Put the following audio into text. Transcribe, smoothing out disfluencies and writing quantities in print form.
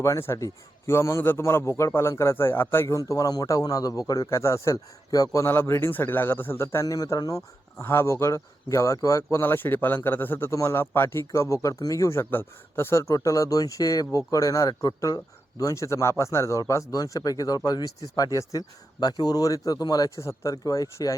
कुर्बानीसाठी किंवा मग जर तुम्हाला बोकड पालन करायचं आहे, आता घेऊन तुम्हाला मोठा होऊन हा जो बोकड विकायचा असेल किंवा कोणाला ब्रिडिंगसाठी लागत असेल तर त्यांनी मित्रांनो हा बोकड घ्यावा किंवा कोणाला शेळीपालन करायचं असेल तर तुम्हाला पाठी किंवा बोकड तुम्ही घेऊ शकता. तसं टोटल 200 बोकड येणार आहे. टोटल 200चं माप असणार आहे. जवळपास 200पैकी जवळपास 20-30 पाठी असतील. बाकी उर्वरित तुम्हाला 170 किंवा एकशे.